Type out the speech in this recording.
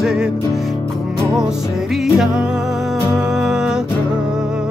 Cómo sería.